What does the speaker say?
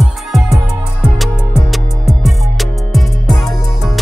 (no speech)